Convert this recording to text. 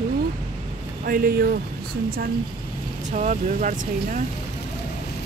अहिले यो सुनसान छ, भिडभाड छैन।